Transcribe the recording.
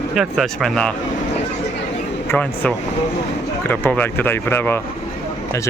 Jesteśmy na końcu Krupówek, tutaj w lewo.